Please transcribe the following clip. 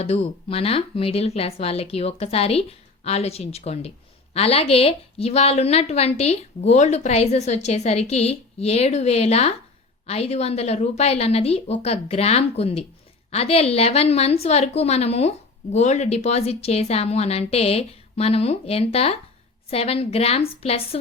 మన middle class వాళ్ళకి? ఒక్కసారి ఆలోచించుకోండి. అలాగే ఇవాళ ఉన్నటువంటి గోల్డ్ ప్రైజెస్ వచ్చేసరికి 7,500 రూపాయలు అన్నది ఒక గ్రామ్కుంది. అదే 11 మంత్స్ వరకు మనము గోల్డ్ డిపాజిట్ చేశాము అని అంటే మనము ఎంత 7 గ్రామ్స్ ప్లస్.